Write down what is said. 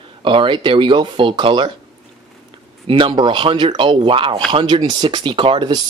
Alright, there we go, full color. Number 100, oh wow, 160 card of this.